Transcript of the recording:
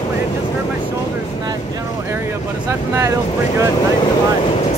It just hurt my shoulders in that general area, but aside from that, it was pretty good. Not even gonna lie.